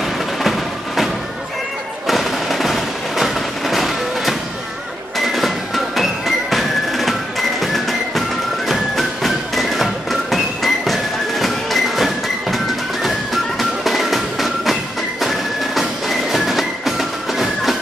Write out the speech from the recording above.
(no speech)